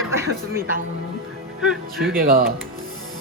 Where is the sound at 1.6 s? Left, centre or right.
Centre.